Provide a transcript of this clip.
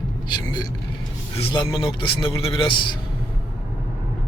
Şimdi hızlanma noktasında burada biraz.